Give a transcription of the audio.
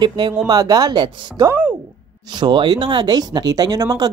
Trip ngayong umaga. Let's go! So ayun na nga guys, nakita nyo naman.